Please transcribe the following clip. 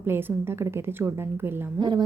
Place ఉంటే అక్కడికైతే చూడడానికి వెళ్ళాము. తర్వాత.